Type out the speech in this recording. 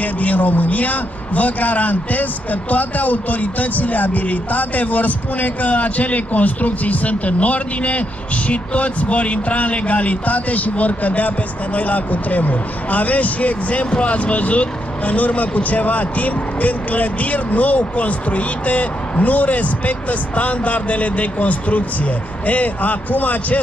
Din România, vă garantez că toate autoritățile abilitate vor spune că acele construcții sunt în ordine și toți vor intra în legalitate și vor cădea peste noi la cutremur. Aveți și exemplu, ați văzut în urmă cu ceva timp, când clădiri nou construite nu respectă standardele de construcție. E, acum acest